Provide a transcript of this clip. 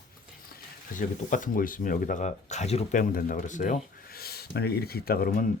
사실 여기 똑같은 거 있으면 여기다가 가지로 빼면 된다 그랬어요. 만약에 이렇게 있다 그러면.